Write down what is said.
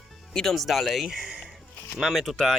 Idąc dalej, mamy tutaj